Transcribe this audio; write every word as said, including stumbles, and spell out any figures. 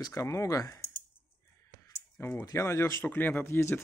Песка много. Вот. Я надеялся, что клиент отъездит.